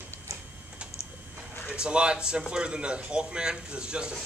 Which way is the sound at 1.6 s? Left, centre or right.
Centre.